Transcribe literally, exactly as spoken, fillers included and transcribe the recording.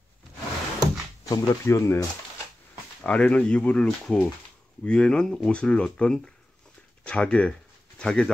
전부 다 비었네요. 아래는 이불을 넣고 위에는 옷을 넣었던 자개, 자개장.